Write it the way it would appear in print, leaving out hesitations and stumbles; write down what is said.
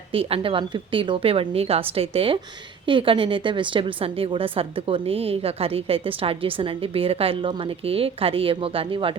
అంటే 150 లోపే పడినాయి కాస్ట్ అయితే. ఇక నేనైతే వెజిటేబుల్స్ అన్నీ కూడా సర్దుకొని ఇక కర్రీకి అయితే స్టార్ట్ చేశానండి. బీరకాయల్లో మనకి కర్రీ ఏమో కానీ వాటి